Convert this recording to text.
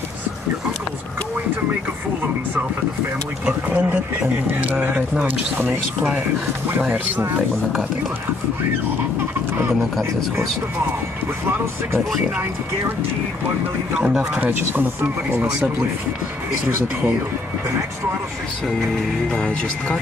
Your uncle's going to make a fool of himself at the family I cleaned it, and right now I'm just gonna use pliers and I'm gonna cut it. I'm gonna cut this hose right here. And after I just gonna pull whole assembly through that hole. So I just cut.